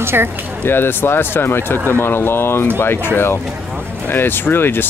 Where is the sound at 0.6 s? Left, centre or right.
Left.